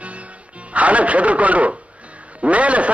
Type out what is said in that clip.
ಹಣಕ್ಕೆ ಹೆದರ್ಕೊಂಡು ಮೇಲೆ.